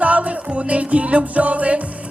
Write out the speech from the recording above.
У неділю бджоли.